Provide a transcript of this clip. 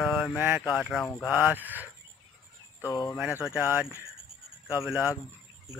मैं काट रहा हूँ घास। तो मैंने सोचा आज का व्लॉग।